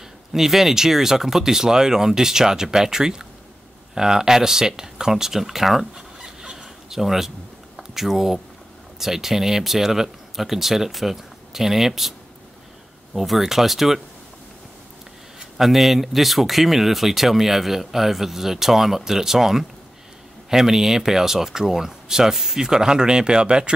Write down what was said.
And the advantage here is I can put this load on, discharge a battery at a set constant current. So I want to draw, say, 10 amps out of it. I can set it for 10 amps or very close to it. And then this will cumulatively tell me over the time that it's on how many amp hours I've drawn. So if you've got a 100 amp hour battery,